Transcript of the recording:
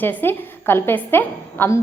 చేసి కలిపేస్తే.